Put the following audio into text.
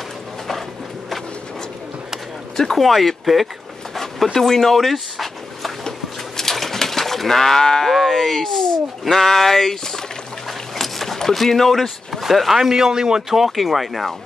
It's a quiet pick, but do we notice? Nice, nice. But do you notice that I'm the only one talking right now?